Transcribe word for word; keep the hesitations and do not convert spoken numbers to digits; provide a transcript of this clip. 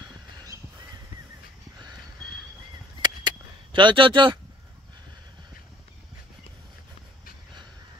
চল চল চল।